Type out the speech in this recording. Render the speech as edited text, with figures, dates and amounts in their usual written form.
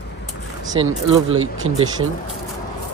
It's in lovely condition.